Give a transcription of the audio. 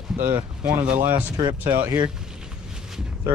One of the last trips out here.